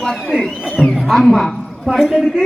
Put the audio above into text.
10. ஆமா, படுத்ததுக்கு.